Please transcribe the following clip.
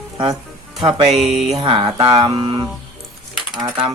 ถ้าไปหาตาม